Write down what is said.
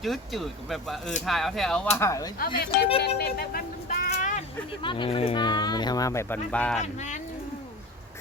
จืดๆ แบบว่า เออ ถ่ายเอาแท้เอาว่าเอ้ย เอาแบบบ้านๆ มื้อนี้มาแบบบ้านๆ มื้อนี้เฮามาแบบบ้านๆ มัน